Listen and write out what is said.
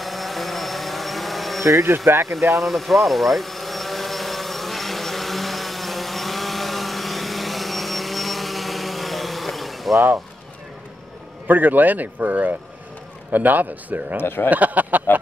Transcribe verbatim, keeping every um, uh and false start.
So you're just backing down on the throttle, right? Wow. Pretty good landing for uh, a novice there, huh? That's right.